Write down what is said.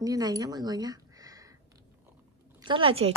Như này nhá mọi người nhá. Rất là trẻ.